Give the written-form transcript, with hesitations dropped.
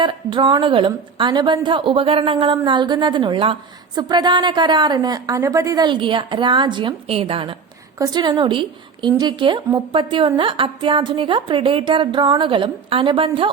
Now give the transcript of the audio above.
ഡ്രോണുകളും അനുബന്ധ ഉപകരണങ്ങളും നൽകുന്നതിനുള്ള സുപ്രധാന കരാറിന് അനുമതി നൽകിയ രാജ്യം ഏതാണ്? ക്വസ്റ്റ്യൻ ഒന്നുകൂടി. ഇന്ത്യക്ക് 31 അത്യാധുനിക പ്രിഡേറ്റർ ഡ്രോണുകളും അനുബന്ധ